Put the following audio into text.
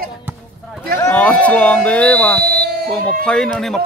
អត់ឆ្លងទេបាទបង20នៅនេះ។